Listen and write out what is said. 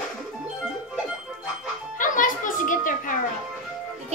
How am I supposed to get their power up?